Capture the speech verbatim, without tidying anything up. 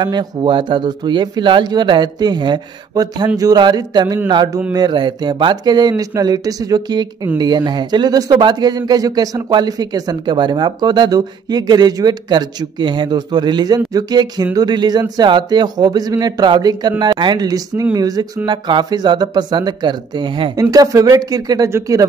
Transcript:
में हुआ था। दोस्तों ये फिलहाल जो रहते हैं वो थंजुरारी तमिलनाडु में रहते हैं। बात किया जाए नेशनलिटी से जो कि एक इंडियन है। चलिए दोस्तों बात किया जाए इनका एजुकेशन क्वालिफिकेशन के बारे में, आपको बता दूं ये ग्रेजुएट कर चुके हैं। दोस्तों रिलीजन जो कि एक हिंदू रिलीजन से आते हैं। हॉबीज में ट्रैवलिंग करना and listening music सुनना काफी ज्यादा पसंद करते हैं। इनका फेवरेट क्रिकेटर जो कि।